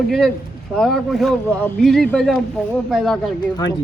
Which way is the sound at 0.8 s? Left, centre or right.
Centre.